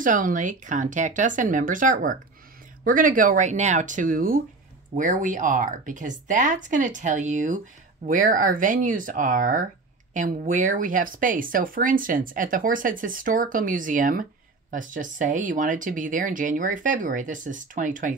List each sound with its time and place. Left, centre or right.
0.0 s speech: right